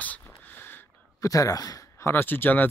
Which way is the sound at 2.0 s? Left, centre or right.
Left.